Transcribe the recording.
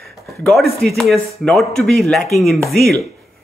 God is teaching us not to be lacking in zeal.